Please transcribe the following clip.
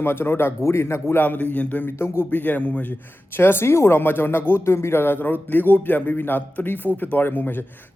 မှာကျွန်တော်တို့ဒါဂိုးတွေ2ဂိုးလားမသိဘူးရင်သွင်းပြီး3ဂိုးပေးခဲ့တဲ့ moment ရှိ။ Chelsea ကိုတော့မှကျွန်တော်2ဂိုးသွင်းပြီးတော့ကျွန်တော်တို့4ဂိုးပြန်ပေးပြီးနာ3-4ဖြစ်သွားတဲ့ moment ရှိ။